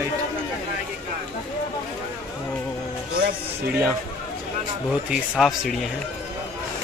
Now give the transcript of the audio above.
सीढ़ियाँ बहुत ही साफ सीढ़ियाँ हैं।